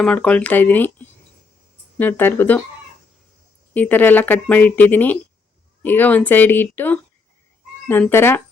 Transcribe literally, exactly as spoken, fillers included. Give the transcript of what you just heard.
ಮಾಡ್ಕೊಳ್ತಾ ಇದ್ದೀನಿ. ನೋಡ್ತಾ ಇರ್ಬೋದು, ಈ ಥರ ಎಲ್ಲ ಕಟ್ ಮಾಡಿ ಇಟ್ಟಿದ್ದೀನಿ. ಈಗ ಒಂದು ಸೈಡ್ಗೆ ಇಟ್ಟು ನಂತರ.